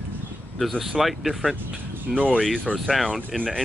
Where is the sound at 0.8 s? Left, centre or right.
Centre.